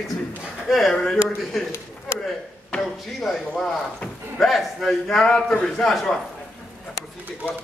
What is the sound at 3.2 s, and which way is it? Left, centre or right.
A man's voice, centre.